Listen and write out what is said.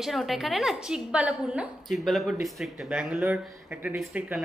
ওটা এখানে না চিকবালাপুর, না চিকবালাপুর ডিস্ট্রিক্টে, ব্যাঙ্গালোর একটা ডিস্ট্রিক্ট।